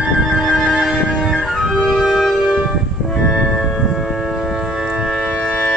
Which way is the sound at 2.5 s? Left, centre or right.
Centre.